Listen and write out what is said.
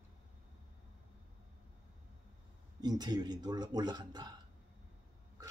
잉태율이 올라간다.